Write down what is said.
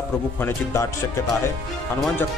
प्रमुख होण्याची दाट शक्यता आहे. हनुमान.